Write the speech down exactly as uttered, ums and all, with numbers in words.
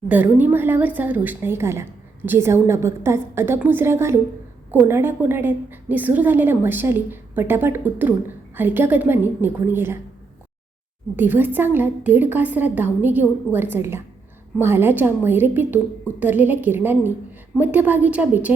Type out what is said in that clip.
दरुनी महालावरचा रोषणाई आला. जिजाऊंना बघताच अदब मुजरा घालून कोनाड्या कोनाड्यात निसूर झालेल्या मशाली पटापट उतरून हलक्या कदमांनी निघून गेला. दिवस चांगला दीड कासरा धावणी घेऊन वर चढला. महालाच्या मैरपीतून उतरलेल्या किरणांनी मध्यभागीच्या.